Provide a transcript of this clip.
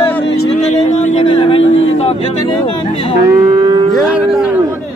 Yer.